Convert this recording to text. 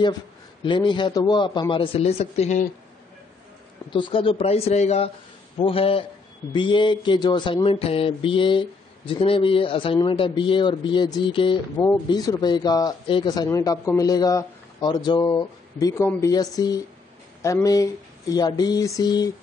लेनी है तो वो आप हमारे से ले सकते हैं। तो उसका जो प्राइस रहेगा वो है बीए के जो असाइनमेंट हैं, बीए जितने भी असाइनमेंट है बीए और बीएजी के, वो 20 रुपये का एक असाइनमेंट आपको मिलेगा। और जो BCom, BSc, MA या डीईसी।